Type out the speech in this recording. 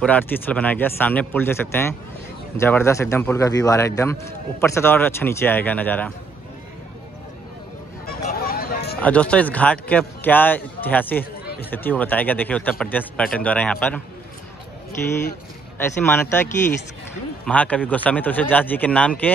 पूरा आरती स्थल बनाया गया। सामने पुल देख सकते हैं, ज़बरदस्त एकदम पुल का व्यू आ रहा है एकदम। ऊपर से तो और अच्छा नीचे आएगा नज़ारा। और दोस्तों इस घाट के क्या ऐतिहासिक स्थिति वो बताया गया। देखिए उत्तर प्रदेश पर्यटन द्वारा यहाँ पर कि ऐसी मान्यता है कि इस महाकवि गोस्वामी तुलसीदास जी के नाम के।